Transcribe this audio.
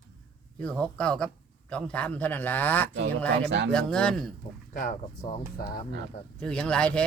ชื่อ69กับ23เท่านั้นละชื่อหยังไรเนี่ยมันเปลืองเงิน 69กับ23นะครับ ชื่อหยังไรแท้